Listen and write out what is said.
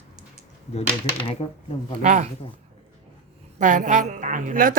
เดี๋ยวยังไงก็เริ่มก่อนเริ่มก่อน แปดอ่ะ กลางอยู่นะ แล้ว